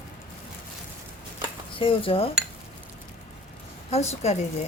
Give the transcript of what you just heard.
새우젓 한 숟갈이지.